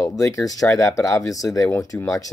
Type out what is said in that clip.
Lakers try that, but obviously they won't do much.